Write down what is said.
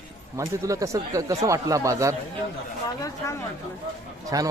मानसी, तुला कसं कसं वाटला बाजार? बाजार छान वाटलं. छान.